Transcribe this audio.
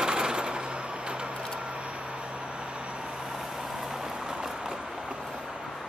(no speech)